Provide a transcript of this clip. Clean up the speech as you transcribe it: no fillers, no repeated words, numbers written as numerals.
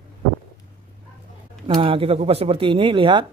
Nah, kita kupas seperti ini, lihat.